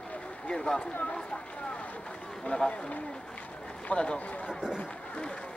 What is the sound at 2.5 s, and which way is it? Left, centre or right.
Speech, left.